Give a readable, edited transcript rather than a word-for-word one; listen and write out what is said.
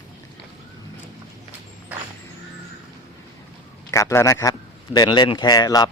กลับแล้วนะครับ เดินเล่นแค่รอบ